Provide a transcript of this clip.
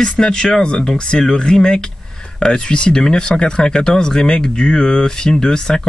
Snatchers, donc c'est le remake, celui-ci de 1994, remake du film de